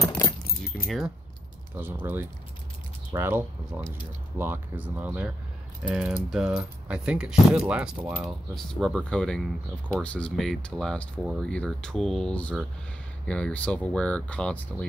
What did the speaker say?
As you can hear, it doesn't really rattle as long as your lock isn't on there. And I think it should last a while. This rubber coating, of course, is made to last for either tools or, you know, your silverware constantly.